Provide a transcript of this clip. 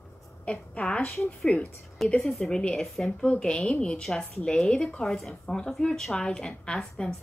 A passion fruit. This is really a simple game. You just lay the cards in front of your child and ask them.